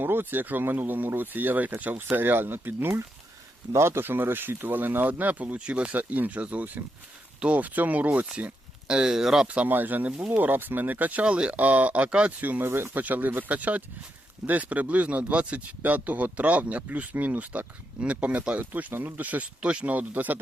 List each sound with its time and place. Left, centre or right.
0.0 s speech: right
3.7 s speech: right
5.5 s speech: right
8.9 s speech: centre
9.6 s speech: right
11.3 s speech: right
12.4 s speech: right
12.6 s speech: right
12.9 s speech: right